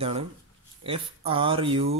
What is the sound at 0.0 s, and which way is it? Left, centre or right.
Speech, centre.